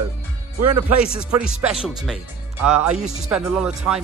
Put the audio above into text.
We're in a place that's pretty special to me. I used to spend a lot of time